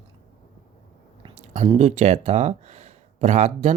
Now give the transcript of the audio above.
అందుచేత ప్రార్థన.